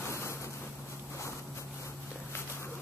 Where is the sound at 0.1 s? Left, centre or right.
Left.